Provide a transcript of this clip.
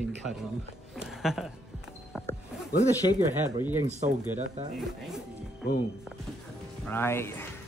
Cutting. Look at the shape of your head, bro. You're getting so good at that. Dude, thank you. Boom. Right.